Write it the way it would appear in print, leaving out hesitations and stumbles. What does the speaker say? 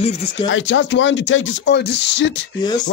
Leave this guy. I just want to take all this shit. Yes.